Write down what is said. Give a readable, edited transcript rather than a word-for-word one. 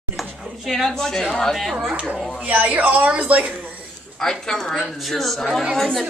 Shane, I'd watch your arm, man. Move your arm. Yeah, your arm is like. I'd come around to this side.